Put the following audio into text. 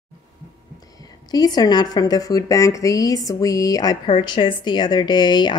These are not from the food bank. These I purchased the other day.